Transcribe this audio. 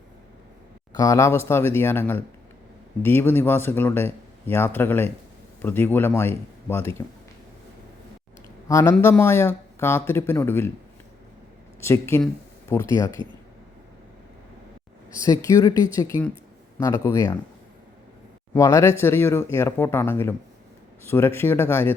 കാലാവസ്ഥാ വ്യതിയാനങ്ങൾ ദ്വീപ് നിവാസികളുടെ യാത്രകളെ പ്രതികൂലമായി ബാധിക്കും. അനന്തമായ കാത്തിരിപ്പിനൊടുവിൽ ചെക്ക് ഇൻ പൂർത്തിയാക്കി. സെക്യൂരിറ്റി ചെക്കിംഗ് നടക്കുകയാണ്. വളരെ ചെറിയൊരു എയർപോർട്ടാണെങ്കിലും സുരക്ഷയുടെ കാര്യത്തിൽ.